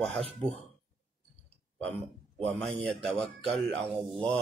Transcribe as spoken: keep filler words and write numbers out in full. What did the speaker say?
Hasbuh wa man yatawakkal 'ala Allah.